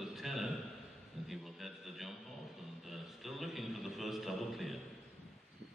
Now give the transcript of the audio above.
Tenor, and he will head to the jump off and still looking for the first double clear.